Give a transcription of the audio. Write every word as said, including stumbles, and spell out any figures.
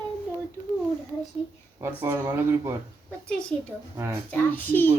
মধুর হাসি। পর পর, ভালো করে পর। পড়তেছি তো। হ্যাঁ, কি কি? চাষি।